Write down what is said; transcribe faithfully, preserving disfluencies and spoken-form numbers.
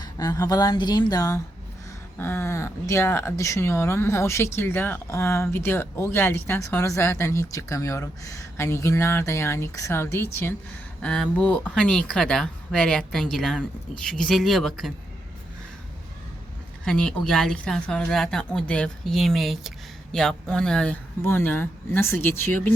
Havalandırayım da diye düşünüyorum. O şekilde video o geldikten sonra zaten hiç çıkamıyorum. Hani günler de yani kısaldığı için bu Hanika'da Veriyat'tan gelen şu güzelliğe bakın. Hani o geldikten sonra zaten o dev yemek yap, onu bunu nasıl geçiyor bilmiyorum.